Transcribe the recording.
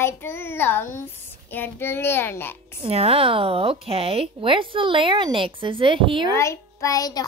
By the lungs and the larynx. No, okay. Where's the larynx? Is it here? Right by the